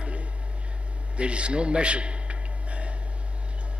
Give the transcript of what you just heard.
There is no measurement.